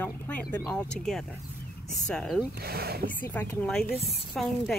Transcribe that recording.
Don't plant them all together. So, let me see if I can lay this phone down.